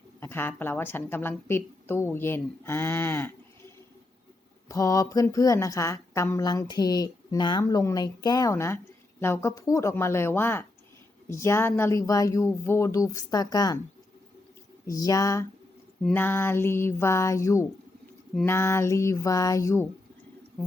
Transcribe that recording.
นะคะแปลว่าฉันกำลังปิดตู้เย็น พอเพื่อนๆนะคะกำลังเทน้ำลงในแก้วนะ เราก็พูดออกมาเลยว่า Я наливаю воду в стакан. Я наливаю, наливаю.